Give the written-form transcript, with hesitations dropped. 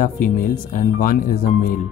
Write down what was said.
Are females and one is a male.